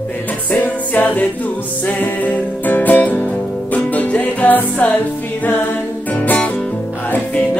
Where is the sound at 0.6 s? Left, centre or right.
Left.